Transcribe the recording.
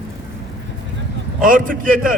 Artık yeter.